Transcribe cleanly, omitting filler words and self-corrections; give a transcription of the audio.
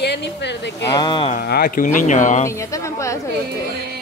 Jennifer, de que... Ah, que un niño. Un niño también puede hacer usted.